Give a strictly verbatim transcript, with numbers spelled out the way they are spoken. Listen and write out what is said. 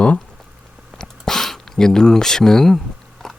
이게 누르시면.